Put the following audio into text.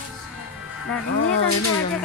Dan ini tentu aja.